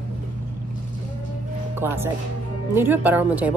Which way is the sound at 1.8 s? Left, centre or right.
Centre.